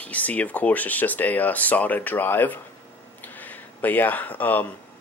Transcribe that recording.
PC, of course, it's just a SATA drive. But yeah,